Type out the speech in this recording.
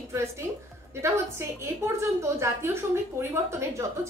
interesting, যেটা হচ্ছে এ পর্যন্ত জাতীয় সঙ্গীত পরিবর্তনের যত